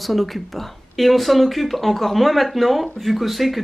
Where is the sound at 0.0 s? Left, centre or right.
Centre.